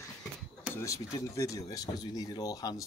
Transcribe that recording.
So this, we didn't video this because we needed all hands.